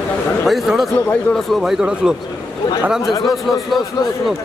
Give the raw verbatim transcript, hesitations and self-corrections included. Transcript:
भाई थोड़ा स्लो, भाई थोड़ा स्लो, भाई थोड़ा स्लो, आराम से, slow slow slow slow slow.